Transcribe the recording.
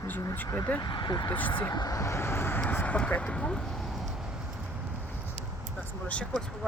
Жіночка йде в курточці з пакетиком. Зараз, може, ще когось побачимо.